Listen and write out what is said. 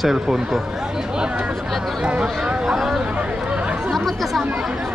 Cellphone ko. Dapat kasama.